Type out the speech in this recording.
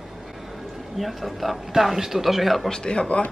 Ja tää onnistuu tosi helposti ihan vaan.